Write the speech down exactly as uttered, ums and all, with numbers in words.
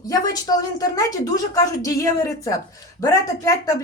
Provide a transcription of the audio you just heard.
Я вичитала в інтернеті, дуже кажуть, дієвий рецепт. Берете п'ять таблеток.